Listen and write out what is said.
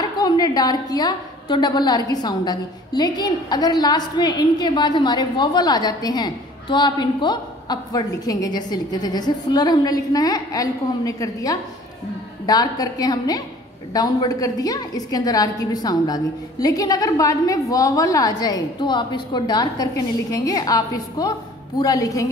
को हमने डार्क किया तो डबल आर की साउंड आ गई। लेकिन अगर लास्ट में इनके बाद हमारे वॉवल आ जाते हैं तो आप इनको अपवर्ड लिखेंगे, जैसे लिखते थे। जैसे फुलर हमने लिखना है, एल को हमने कर दिया डार्क करके, हमने डाउनवर्ड कर दिया, इसके अंदर आर की भी साउंड आ गई। लेकिन अगर बाद में वॉवल आ जाए तो आप इसको डार्क करके नहीं लिखेंगे, आप इसको पूरा लिखेंगे।